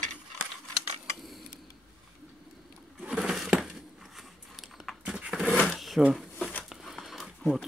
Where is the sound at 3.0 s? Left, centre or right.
Centre.